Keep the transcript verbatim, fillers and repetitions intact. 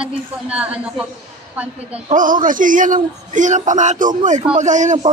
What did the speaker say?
Din po na ano ko, confident. Oo, kasi yan ang, yan ang pamato mo eh. Kumbaga yan ang.